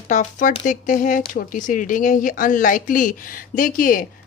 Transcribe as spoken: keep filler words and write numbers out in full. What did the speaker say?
फटाफट देखते हैं, छोटी सी रीडिंग है ये। अनलाइकली, देखिए।